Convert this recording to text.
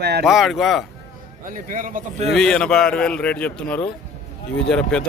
అడుగువా. ఇవి 86,000 రేటు చెప్తున్నారు. ఇవి జర పెద్ద.